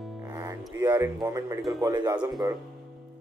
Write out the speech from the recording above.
And we are in Government Medical College, Azamgarh.